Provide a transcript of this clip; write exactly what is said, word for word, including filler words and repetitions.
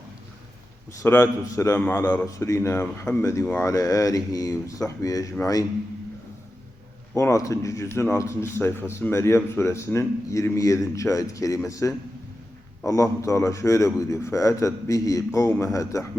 Vessalatu vesselamu ala Resulina Muhammed ve ala alihi ve sahbihi ecma'in. on altıncı cüzün altıncı sayfası Meryem suresinin yirmi yedinci ayet kerimesi. Allah-u Teala şöyle buyuruyor. فَأَتَتْ بِهِ قَوْمَهَا.